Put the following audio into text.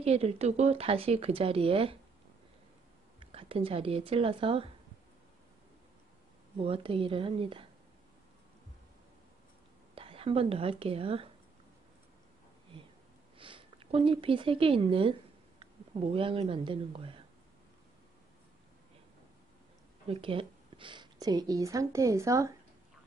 개를 뜨고 다시 그 자리에 같은 자리에 찔러서 모아뜨기를 합니다. 한 번 더 할게요. 꽃잎이 3개 있는 모양을 만드는 거예요. 이렇게 지금 이 상태에서.